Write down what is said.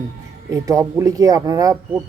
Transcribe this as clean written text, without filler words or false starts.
এই টবগুলিকে আপনারা।